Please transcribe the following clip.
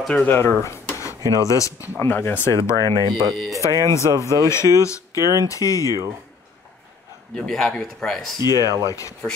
There that are, you know, this, I'm not going to say the brand name, but fans of those shoes, guarantee you. You'll be happy with the price. Yeah, like. For